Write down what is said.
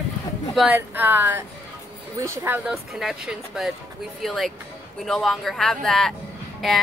But we should have those connections, but we feel like we no longer have that.